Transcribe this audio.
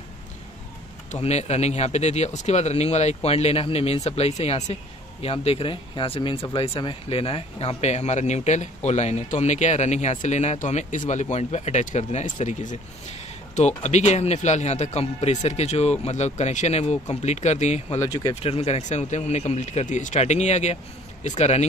तो हमने रनिंग यहाँ पे दे दिया। उसके बाद रनिंग वाला एक पॉइंट लेना है हमने मेन सप्लाई से, यहाँ से, यहाँ आप देख रहे हैं यहाँ से मेन सप्लाई से हमें लेना है। यहाँ पे हमारा न्यूट्रल है और लाइन है, तो हमने क्या है रनिंग यहाँ से लेना है, तो हमें इस वाले पॉइंट पे अटैच कर देना है इस तरीके से। तो अभी क्या है हमने फ़िलहाल यहाँ तक कंप्रेसर के जो मतलब कनेक्शन है वो कंप्लीट कर दिए, मतलब जो कैपेसिटर में कनेक्शन होते हैं हमने कंप्लीट कर दिए। स्टार्टिंग ही आ गया इसका रनिंग।